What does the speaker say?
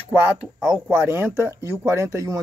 4 ao 40 e o 41.